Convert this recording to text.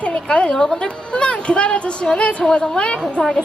테니까요. 여러분들 조금만 기다려주시면 정말 정말 감사하겠습니다.